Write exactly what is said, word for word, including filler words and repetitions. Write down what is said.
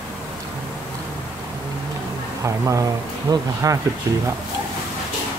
ขายมาเมื่อห้าสิบปีแล้ว